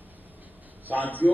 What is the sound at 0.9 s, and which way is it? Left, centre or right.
Speech, left.